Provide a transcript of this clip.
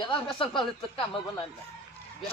বেড়ার বেসাল পারলে তো কাম হবো না।